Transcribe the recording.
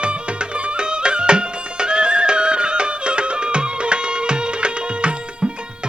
(no speech)